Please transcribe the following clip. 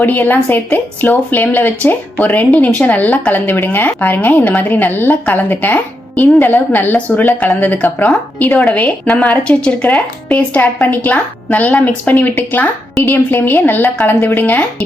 பொடியெல்லாம் சேர்த்து ஸ்லோ ஃப்ளேம்ல வச்சு ஒரு 2 நிமிஷம் நல்லா கலந்து விடுங்க. பாருங்க, இந்த மாதிரி நல்லா கலந்துட்டேன். இந்த அளவுக்கு நல்லா சுருள கலந்ததுக்கு அப்புறம் இதோடவே நம்ம அரைச்சி வச்சிருக்கிற பேஸ்ட் ஆட் பண்ணிக்கலாம். நல்லா மிக்ஸ் பண்ணி விட்டுக்கலாம். மீடியம் ஃப்ளேம்லயே நல்லா கலந்து விடுங்க.